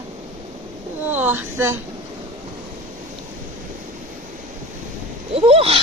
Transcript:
哇塞！哇！